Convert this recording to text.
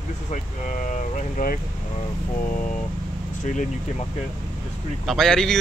This is like right hand drive for Australian UK market. It's pretty cool. Tak payah review.